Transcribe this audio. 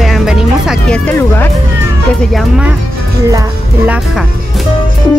Vean, venimos aquí a este lugar que se llama La Laja.